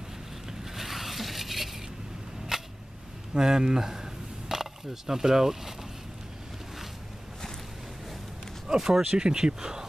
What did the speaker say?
Then just dump it out. Of course, you can keep